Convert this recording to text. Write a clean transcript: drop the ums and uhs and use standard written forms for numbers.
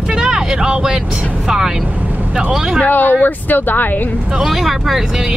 After that, it all went fine. The only hard part, we're still dying. The only hard part is going to be